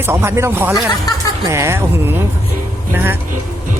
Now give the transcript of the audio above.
2,000ไม่ต้องทอนแล้วกันนะแหมโอ้โห นะฮะ